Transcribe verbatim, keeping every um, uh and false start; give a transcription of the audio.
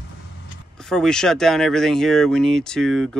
Before we shut down everything here, we need to go